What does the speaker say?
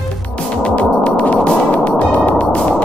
(no speech)